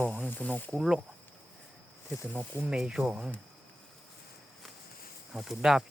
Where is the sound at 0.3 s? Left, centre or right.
Left.